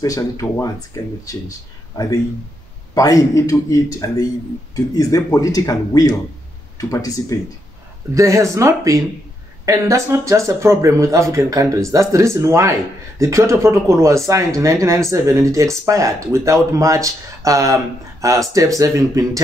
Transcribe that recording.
Especially towards climate change? Are they buying into it? Is there political will to participate? There has not been, and that's not just a problem with African countries. That's the reason why the Kyoto Protocol was signed in 1997 and it expired without much steps having been taken.